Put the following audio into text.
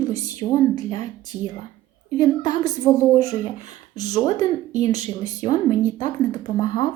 Лосьйон для тіла. Він так зволожує. Жоден інший лосьйон мені так не допомагав.